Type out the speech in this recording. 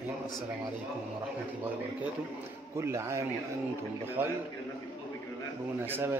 السلام عليكم ورحمة الله وبركاته. كل عام وأنتم بخير. بمناسبة.